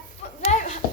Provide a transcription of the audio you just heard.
Ver.